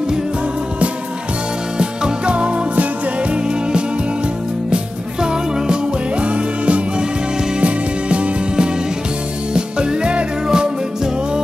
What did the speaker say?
You. I'm gone today, far away. A letter on the door.